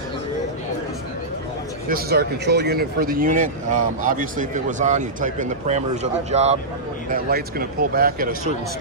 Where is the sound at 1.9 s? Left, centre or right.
Right.